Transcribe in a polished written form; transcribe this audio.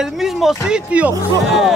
El mismo sitio.